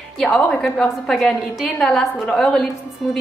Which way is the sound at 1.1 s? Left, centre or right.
Centre.